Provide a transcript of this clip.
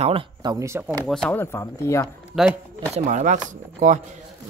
Này, tổng thì sẽ còn có 6 sản phẩm. Thì đây em sẽ mở ra bác coi.